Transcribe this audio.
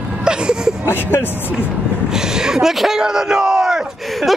I gotta see. The King of the North! The